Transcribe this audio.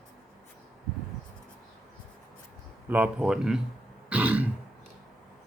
รอผล